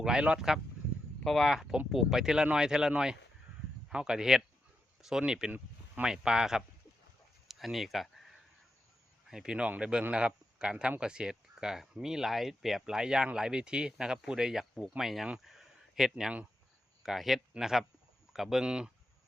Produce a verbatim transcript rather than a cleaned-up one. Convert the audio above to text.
หลายล็อตครับ เพราะว่าผมปลูกไปทีละน้อยทีละน้อย เฮาก็สิเฮ็ด โซนนี้เป็นไม้ป่าครับ อันนี้ก็ ให้พี่น้องได้เบิ่งนะครับ การทำเกษตรก็มีหลายแบบหลายอย่างหลายวิธีนะครับ ผู้ใดอยากปลูกไม้หยัง เฮ็ดหยัง ก็เฮ็ดนะครับก็เบิ่ง